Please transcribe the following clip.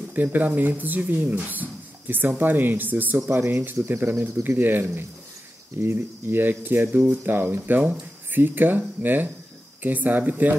Temperamentos divinos, que são parentes. Eu sou parente do temperamento do Guilherme, e é que é do tal. Então, fica, né? Quem sabe tem.